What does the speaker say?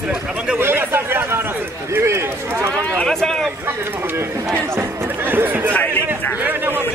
Iwe.